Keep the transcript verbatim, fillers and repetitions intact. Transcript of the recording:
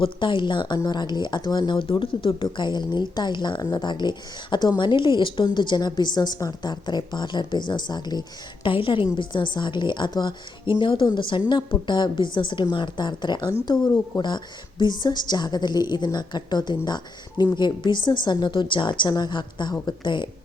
ಓದ್ತಾ ಇಲ್ಲ ಅನ್ನೋರಾಗಲಿ, ಅಥವಾ ನಾವು ದುಡಿದು ದುಡ್ಡು ಕೈಯಲ್ಲಿ ನಿಲ್ತಾ ಇಲ್ಲ ಅನ್ನೋದಾಗಲಿ, ಅಥವಾ ಮನೇಲಿ ಎಷ್ಟೊಂದು ಜನ ಬಿಸ್ನೆಸ್ ಮಾಡ್ತಾ ಇರ್ತಾರೆ, ಪಾರ್ಲರ್ ಬಿಸ್ನೆಸ್ ಆಗಲಿ, ಟೈಲರಿಂಗ್ ಬಿಸ್ನೆಸ್ ಆಗಲಿ, ಅಥವಾ ಇನ್ಯಾವುದೋ ಒಂದು ಸಣ್ಣ ಪುಟ್ಟ ಬಿಸ್ನೆಸ್ಗಳು ಮಾಡ್ತಾ ಇರ್ತಾರೆ. ಅಂಥವರು ಕೂಡ ಬಿಸ್ನೆಸ್ ಜಾಗದಲ್ಲಿ ಇದನ್ನು ಕಟ್ಟೋದ್ರಿಂದ ನಿಮಗೆ ಬಿಸ್ನೆಸ್ ಅನ್ನೋದು ಜಾ ಚೆನ್ನಾಗಿ ಆಗ್ತಾ ಹೋಗುತ್ತೆ.